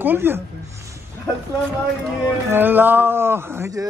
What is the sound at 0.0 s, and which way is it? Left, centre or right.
Speech, centre.